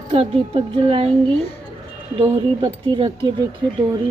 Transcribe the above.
का दीपक जलाएंगे, दोहरी बत्ती रख के। देखिए दोहरी।